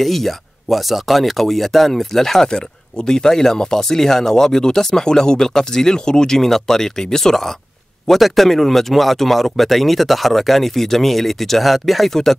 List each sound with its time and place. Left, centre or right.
0.0 s speech: centre
2.4 s speech: centre